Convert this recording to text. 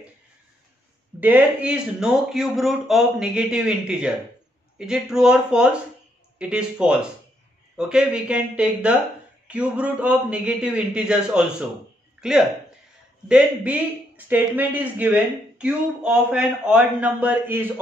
There is no cube root of negative integer. Is it true or false? It is false. Okay, we can take the cube root of negative integers also. Clear? Then B statement is given, cube of an odd number is